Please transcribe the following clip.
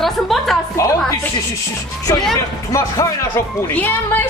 Trebuie să-mi boțească. Auzi, și eu tu mașina și-o pune. E, măi,